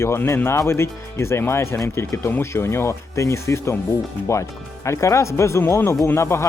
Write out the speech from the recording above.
Його ненавидить і займається ним тільки тому, що у нього тенісистом був батько. Алькарас, безумовно, був набагато.